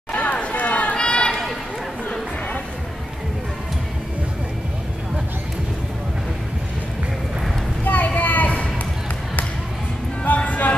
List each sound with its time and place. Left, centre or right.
0.1 s run: left
7.8 s a sound: left
10.2 s music: left